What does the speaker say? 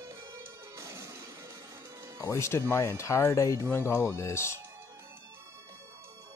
I wasted my entire day doing all of this.